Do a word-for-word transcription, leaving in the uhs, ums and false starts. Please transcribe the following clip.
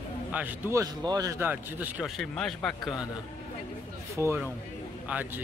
As duas lojas da Adidas que eu achei mais bacana foram a de